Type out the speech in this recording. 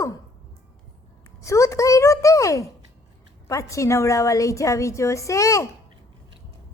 શું કર્યું તે? પાછી નવડાવવા લઈ જાવી જોશે.